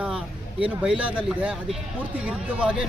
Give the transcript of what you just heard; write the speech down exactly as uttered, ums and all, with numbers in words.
ಏನು ಬೈಲಾದಲ್ಲಿದೆ, ಅದಕ್ಕೆ ಪೂರ್ತಿ ವಿರುದ್ಧವಾಗಿ.